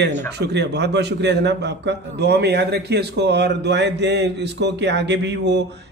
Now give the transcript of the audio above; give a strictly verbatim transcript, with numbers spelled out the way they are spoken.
जनाब शुक्रिया, बहुत बहुत शुक्रिया जनाब आपका। दुआ में याद रखिए इसको और दुआएं दें इसको कि आगे भी वो।